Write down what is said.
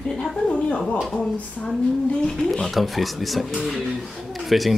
It happened only about on Sunday-ish. I come face this side. Facing.